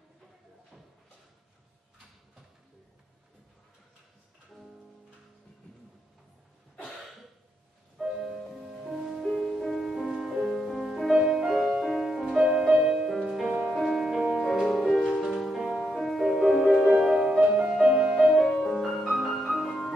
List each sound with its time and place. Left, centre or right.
8.0 s music: centre
14.4 s music: centre
18.1 s music: centre